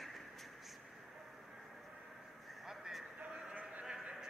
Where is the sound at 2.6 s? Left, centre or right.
Centre.